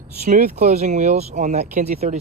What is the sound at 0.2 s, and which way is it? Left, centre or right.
Speech, right.